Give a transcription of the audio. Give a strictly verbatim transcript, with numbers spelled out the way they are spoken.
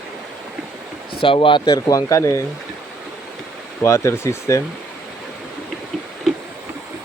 Sa water kuwang kani, water system.